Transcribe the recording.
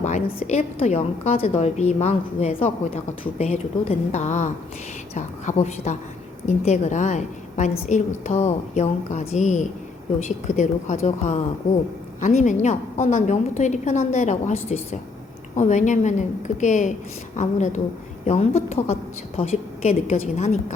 마이너스 1부터 0까지 넓이만 구해서 거기다가 2배 해줘도 된다. 자, 가봅시다. integral 마이너스 1부터 0까지 요식 그대로 가져가고, 아니면요, 난 0부터 1이 편한데 라고 할 수도 있어요. 왜냐면은 그게 아무래도 0부터가 더 쉽게 느껴지긴 하니까.